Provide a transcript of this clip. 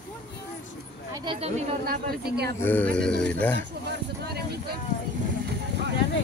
Haideți, domnilor, la vărzică. Ei, da.